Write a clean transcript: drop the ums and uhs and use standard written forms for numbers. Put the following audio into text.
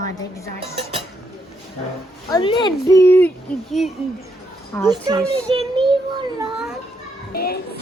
Hadi güzel. Anne 1, 2, 3. 3 tane 600. demir var lan.